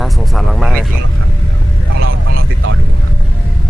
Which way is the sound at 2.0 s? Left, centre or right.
Right.